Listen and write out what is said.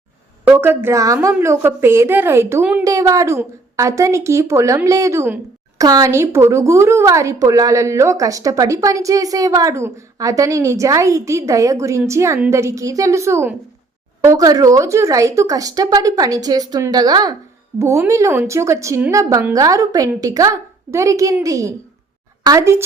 ఒక గ్రామంలో ఒక పేద రైతు ఉండేవాడు. అతనికి పొలం లేదు. కానీ పొరుగురు వారి పొలాలలో కష్టపడి పనిచేసేవాడు. అతని నిజాయితీ, దయ గురించి అందరికీ తెలుసు. ఒకరోజు రైతు కష్టపడి పనిచేస్తుండగా భూమిలోంచి ఒక చిన్న బంగారు పెంటిక దొరికింది. అది.